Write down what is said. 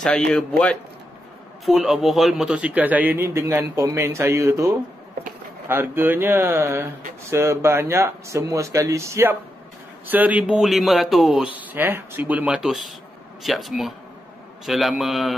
Saya buat full overhaul motosikal saya ni dengan pomen saya tu, harganya sebanyak semua sekali siap 1,500 1,500 siap semua selama.